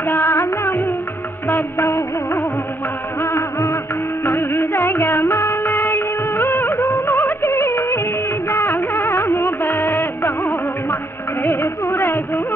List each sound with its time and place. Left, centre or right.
0.0 s music of bollywood: left
3.2 s music: left
4.2 s music of bollywood: left
5.7 s music of bollywood: left
11.4 s music: left